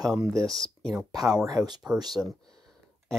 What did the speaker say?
This, powerhouse person.